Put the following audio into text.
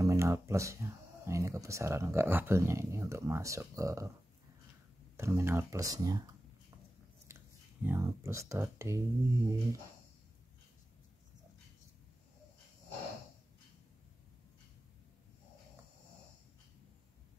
Terminal plus ya. Nah, ini kebesaran enggak kabelnya ini untuk masuk ke terminal plusnya. Yang plus tadi.